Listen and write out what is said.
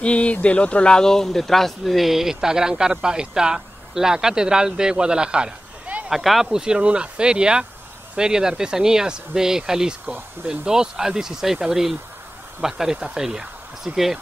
Y del otro lado, detrás de esta gran carpa, está la Catedral de Guadalajara. Acá pusieron una feria, Feria de Artesanías de Jalisco. Del 2 al 16 de abril va a estar esta feria. Así que